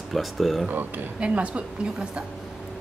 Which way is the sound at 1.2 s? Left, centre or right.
Right.